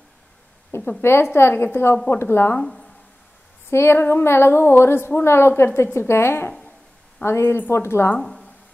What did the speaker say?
இப்போ பேஸ்ட் அரைக்கிறதுக்காக போட்டுக்கலாம். சீரகம் மிளகும் ஒரு ஸ்பூன் அளவுக்கு எடுத்து வச்சுருக்கேன், அதை இதில் போட்டுக்கலாம்.